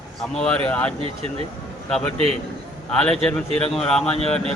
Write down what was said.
అమ్మవారి ఆజ్ఞ ఇచ్చింది. కాబట్టి ఆలయ చైర్మన్ శ్రీరంగం రామాంజ గారి.